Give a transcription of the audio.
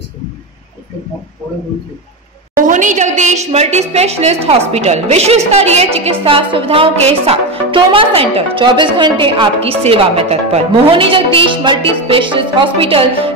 Mohini Jagdish multi specialist hospital, विश्व स्तरीय चिकित्सा सुविधाओं के साथ ट्रॉमा सेंटर 24 घंटे आपकी सेवा में तत्पर। Mohini Jagdish multi specialist hospital.